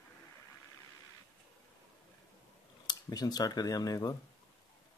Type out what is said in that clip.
Mission start कर दिया हमने एक और।